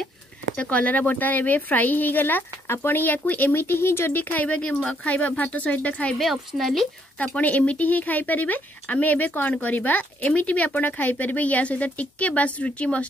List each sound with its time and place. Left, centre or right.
0.6 s speech: left
6.1 s speech: centre
7.2 s speech: left